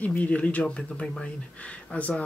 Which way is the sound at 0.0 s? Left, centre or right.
Left.